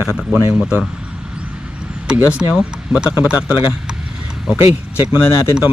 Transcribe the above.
Nakatakbo na yung motor. Tigas niya oh. Batak na batak talaga. Okay, check muna natin to.